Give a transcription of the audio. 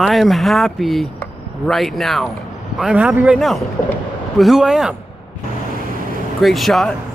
I am happy right now. I'm happy right now with who I am. Great shot.